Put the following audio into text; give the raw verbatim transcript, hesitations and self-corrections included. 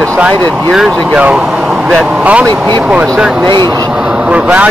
Decided years ago that only people a certain age were valuable.